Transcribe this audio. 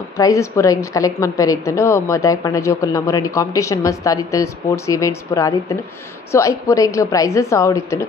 Prices ಪೂರ ಎಂಕ್ಲು collect ಮನ್ಪೆರೆ ಇತ್ತುಂಡು. ದಾಯೆ ಪಂಡ ಜೋಕುಲ್ನ ಮುರಣಿ ಕಾಂಪಿಟೇಷನ್ ಮಸ್ತ್ ಆದಿತ್ತುಂಡು, ಸ್ಪೋರ್ಟ್ಸ್ ಇವೆಂಟ್ಸ್ ಪೂರ ಆದಿತ್ತುಂಡು. ಸೊ ಐಕ್ ಪೂರ ಎಂಕ್ಲು ಪ್ರೈಸಸ್ ಆವಡಿತ್ತುಂಡು.